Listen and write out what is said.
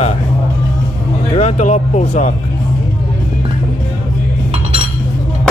Työntö loppuun saakka.